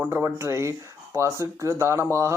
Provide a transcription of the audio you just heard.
போன்றவற்றை பசுக்கு தானமாக.